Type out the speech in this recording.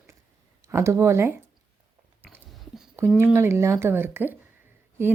അതുപോലെ കുഞ്ഞുങ്ങളില്ലാത്തവർക്ക് ഈ